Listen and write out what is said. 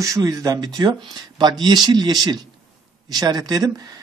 Şu yüzden bitiyor. Bak yeşil yeşil işaretledim.